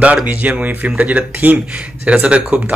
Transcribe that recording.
BGM এবং এই ফিল্মটা যেটা থিম সেটার সাথে খুব।